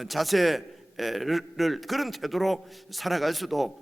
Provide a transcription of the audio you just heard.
자세를, 그런 태도로 살아갈 수도.